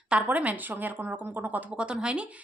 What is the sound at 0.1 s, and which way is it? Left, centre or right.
Speech, right.